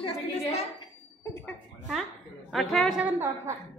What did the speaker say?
हा, 18 वर्षापर्यंत, 18.